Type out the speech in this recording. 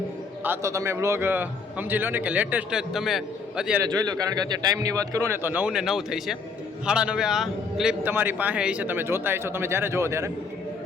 આ તો તમે વ્લોગ સમજી લો ને કે લેટેસ્ટ જ તમે અત્યારે જોઈ લો, કારણ કે અત્યારે ટાઈમની વાત કરું ને તો 9:09 થઈ છે. 9:30 આ ક્લિપ તમારી પાસે છે, તમે જોતા હશો, તમે જ્યારે જોવો ત્યારે.